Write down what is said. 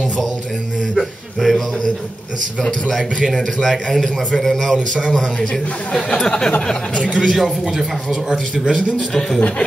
Valt en weet je wel, dat ze wel tegelijk beginnen en tegelijk eindigen, maar verder nauwelijks samenhang in zit. Misschien kunnen ze jou volgend jaar vragen als artist in residence. Dat...